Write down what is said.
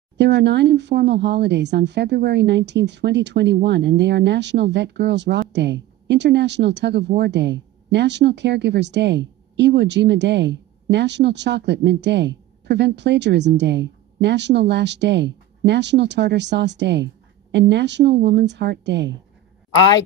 There are 9 informal holidays on February 19, 2021, and they are National Vet Girls Rock Day, International Tug of War Day, National Caregivers Day, Iwo Jima Day, National Chocolate Mint Day, Prevent Plagiarism Day, National Lash Day, National Tartar Sauce Day, and National Woman's Heart Day. I.